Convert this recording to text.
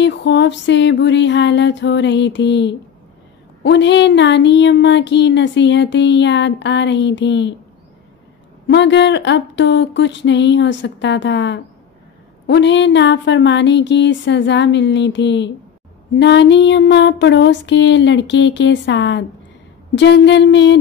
खौफ से बुरी हालत हो रही थी। उन्हें नानी अम्मा की नसीहतें याद आ रही थीं, मगर अब तो कुछ नहीं हो सकता था। उन्हें नाफरमानी की सज़ा मिलनी थी। नानी अम्मा पड़ोस के लड़के के साथ जंगल में।